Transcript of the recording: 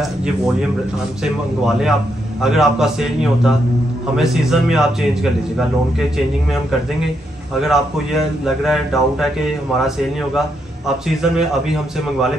ये वॉल्यूम हमसे मंगवा लें आप। अगर आपका सेल नहीं होता, हमें सीज़न में आप चेंज कर लीजिएगा, लोन के चेंजिंग में हम कर देंगे। अगर आपको ये लग रहा है, डाउट है कि हमारा सेल नहीं होगा, आप सीज़न में अभी हमसे मंगवा लें।